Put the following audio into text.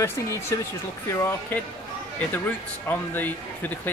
First thing you need to do is just look for your orchid. If the roots on through the clear